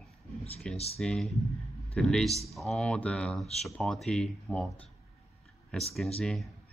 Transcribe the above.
As you can see, the list all the supported mode. As you can see,